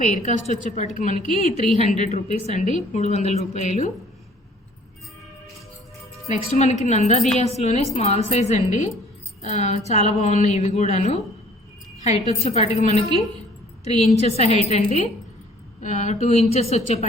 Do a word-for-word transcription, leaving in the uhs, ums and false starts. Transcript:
Pair cost వచ్చేపాటికి మనకి three hundred rupees అండి, మూడు వందల రూపాయలు. నెక్స్ట్ మనకి నందా దియాస్లోనే స్మాల్ సైజ్ అండి. ఆ, చాలా బాగున్నాయి ఇవి కూడాను. హైట్ వచ్చేపాటికి మనకి three inches height అండి. టూ ఇంచెస్ వచ్చేపాటికి.